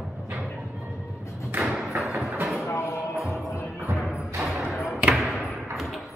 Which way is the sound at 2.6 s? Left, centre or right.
Left.